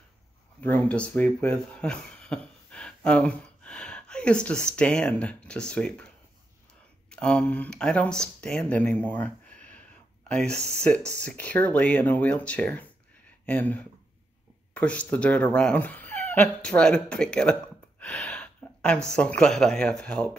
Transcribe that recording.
Broom to sweep with. I used to stand to sweep. I don't stand anymore. I sit securely in a wheelchair and push the dirt around. Try to pick it up. I'm so glad I have help.